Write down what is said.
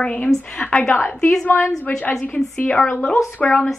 Frames. I got these ones, which as you can see are a little square on the